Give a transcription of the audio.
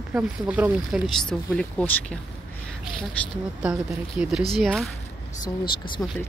Прям в огромных количествах были кошки. Так что вот так, дорогие друзья. Солнышко, смотрите.